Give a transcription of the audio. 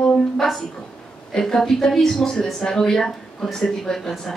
básico. El capitalismo se desarrolla con ese tipo de pensamiento.